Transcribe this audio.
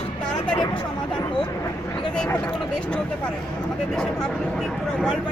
তাড়াতাড়ি একটা সমাধান হোক, because এইভাবে কোনো দেশ চলতে পারে না। আমাদের দেশের ভাবমূর্তি পুরো ওয়ার্ল্ড।